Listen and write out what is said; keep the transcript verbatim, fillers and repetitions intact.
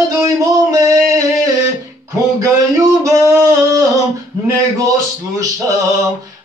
Raduj mome, koga љубам, не го слушам.